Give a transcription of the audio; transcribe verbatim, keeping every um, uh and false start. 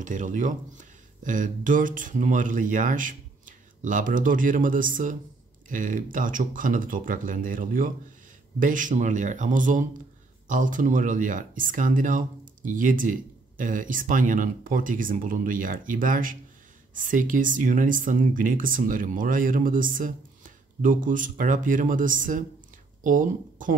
Yer alıyor. dört numaralı yer Labrador Yarımadası, daha çok Kanada topraklarında yer alıyor. beş numaralı yer Amazon, altı numaralı yer İskandinav, yedi İspanya'nın, Portekiz'in bulunduğu yer İber, sekiz Yunanistan'ın güney kısımları Mora Yarımadası, dokuz Arap Yarımadası, on Kongo.